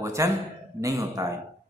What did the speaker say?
वचन नहीं होता है।